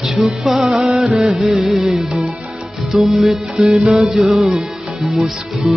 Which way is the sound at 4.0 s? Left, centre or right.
Centre.